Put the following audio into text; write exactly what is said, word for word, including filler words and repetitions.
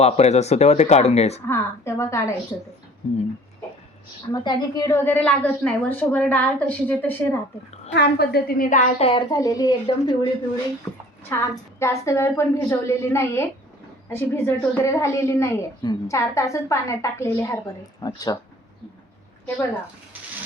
वापरायचं असतो तेव्हा ते काढून घ्यायचं. हा, तेव्हा काढायचं ते. हम्म. आणि मग त्याने कीड वगैरे लागत नाही. वर्षभर डाळ तशीचे तशी राहते. छान पद्धतीने डाळ तयार झालेली, एकदम पिवळी पिवळी छान. जास्त वेळ पण भिजवलेली नाहीये, अशी भिजट वगैरे झालेली नाहीये. हम्म. चार तासच पाण्यात टाकलेले हरभरे. अच्छा. हे बघा.